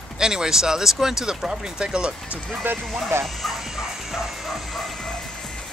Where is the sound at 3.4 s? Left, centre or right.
Centre.